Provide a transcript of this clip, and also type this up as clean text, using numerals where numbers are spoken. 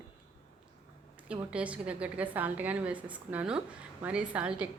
ఇప్పుడు టేస్ట్కి తగ్గట్టుగా సాల్ట్ కానీ వేసేసుకున్నాను. మరీ సాల్ట్.